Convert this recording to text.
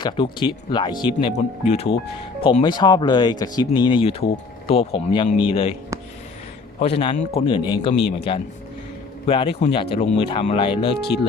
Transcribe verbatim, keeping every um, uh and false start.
กับทุกคลิปหลายคลิปในบน YouTube ผมไม่ชอบเลยกับคลิปนี้ใน YouTube ตัวผมยังมีเลย เพราะฉะนั้นคนอื่นเองก็มีเหมือนกัน เวลาที่คุณอยากจะลงมือทำอะไรเลิกคิดเลย